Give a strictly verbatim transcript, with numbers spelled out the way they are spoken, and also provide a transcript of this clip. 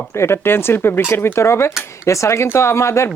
এটা টেন্সিল ফেব্রিকের ভিতরে হবে। এছাড়া কিন্তু আমাদের।